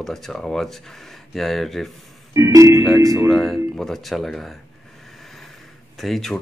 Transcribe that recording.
अच्छा आवाज़ या रिफ्लेक्स हो रहा है, बहुत अच्छा लग रहा है। तो यही छोटा।